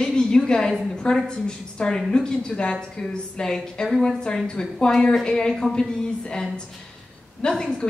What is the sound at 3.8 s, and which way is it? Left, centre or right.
A woman's voice, centre.